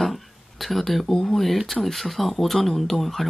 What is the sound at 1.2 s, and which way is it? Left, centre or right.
Speech, centre.